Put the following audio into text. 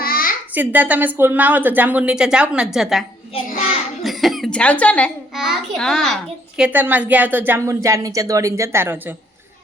સીધા તમે સ્કૂલમાં આવો તો જાંબુ નીચે જાઓ કે નથી જતા? જાઓ છો ને? હા, ખેતરમાં જ ગયા હોય તો જાંબુન ઝાડ નીચે દોડીને જતા રહો છો.